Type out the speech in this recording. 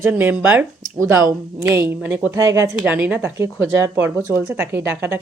একজন মেম্বার উদাও নেই, মানে কোথায় গেছে জানি না, তাকে খোঁজার পর্ব চলছে, তাকে ডাকা।